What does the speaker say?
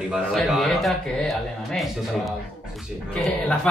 Arrivare alla Sia gara. Dieta che allenamento, tra l'altro. Sì, che la